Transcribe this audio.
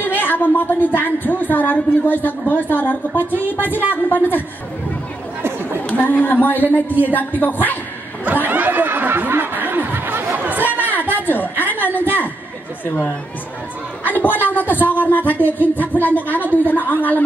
अब म पनि जान्छु, सरहरू पनि गइसक्नुभयो, सरहरूको पछि पछि लाग्नुपर्ने छ। मैले नै दिए जतिको खुवाइ सेवा दाजु आरामै हुनुहुन्छ? सेवा। अनि बोलाउन त सगरमाथा देखिन्छ, फुलान्देको आमा दुईजना अँगालो।